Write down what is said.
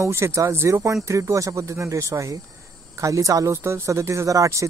900चा 0.32 अशा पद्धतीने रेशो आहे. खालीच आलोच तर 37,800.